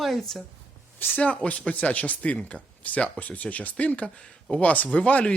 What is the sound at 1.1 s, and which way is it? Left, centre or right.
Speech, left.